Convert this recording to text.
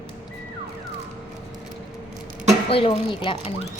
โอ้ย ลงอีกแล้วอันนี้